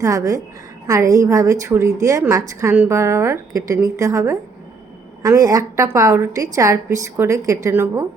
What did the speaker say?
হবে। আর এইভাবে ছুরি দিয়ে মাঝখান বরাবর কেটে নিতে হবে। আমি একটা পাউরুটি 4 পিস করে কেটে নেব।